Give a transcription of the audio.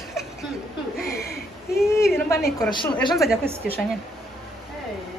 Ih, ibintu mba nikora shu, ejo nzajya kwisukisha nyine.